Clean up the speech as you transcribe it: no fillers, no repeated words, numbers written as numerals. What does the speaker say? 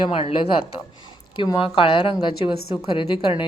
मानलं जातं किंवा काळ्या रंगाची वस्तू खरेदी करणे.